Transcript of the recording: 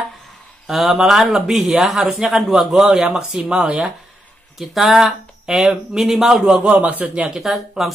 Malahan lebih ya, harusnya kan 2 gol ya maksimal ya. Kita minimal 2 gol maksudnya. Kita langsung.